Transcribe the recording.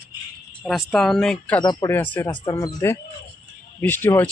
রাস্তা অনেক কাদা পড়ে আছে, রাস্তার মধ্যে বৃষ্টি হয়েছে।